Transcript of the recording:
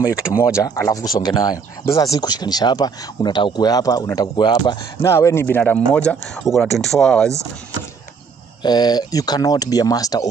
Hiyo kitu moja alafu usonge nayo. Sasa si kushikanisha hapa, unataka ukue hapa, unataka ukue hapa. Na we ni binadamu mmoja, uko na 24 hours. You cannot be a master.